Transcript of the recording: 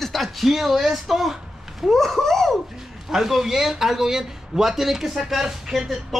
Está chido esto. Algo bien, algo bien. Voy a tener que sacar, gente, todo.